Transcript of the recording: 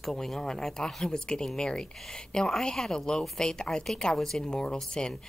Going on. I thought I was getting married. Now, I had a low faith. I think I was in mortal sin.